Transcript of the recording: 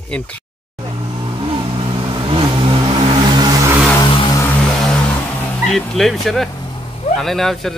हिटलै बिसोरो हानाय नङा बिसोर।